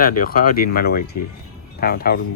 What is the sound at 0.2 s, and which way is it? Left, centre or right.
Speech, left.